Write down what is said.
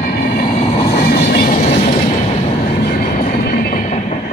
(no speech)